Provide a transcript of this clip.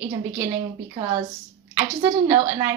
in the beginning because I just didn't know, and I